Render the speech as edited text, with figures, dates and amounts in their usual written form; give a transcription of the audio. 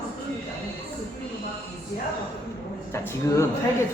자, 지금 설계.